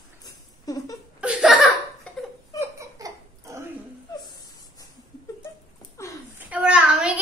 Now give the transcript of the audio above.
এবার আমি।